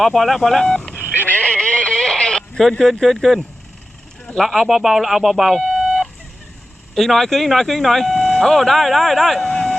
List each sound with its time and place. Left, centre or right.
0.0 s speech: centre
0.9 s sheep: left
1.3 s a sound: left
2.6 s speech: centre